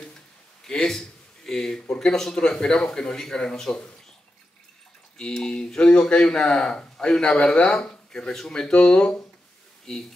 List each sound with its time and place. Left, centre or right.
0.8 s speech: centre
5.1 s speech: centre